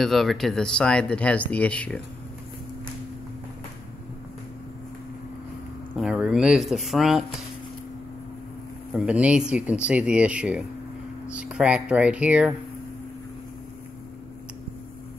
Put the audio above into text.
Move over to the side that has the issue. When I remove the front, from beneath you can see the issue. It's cracked right here.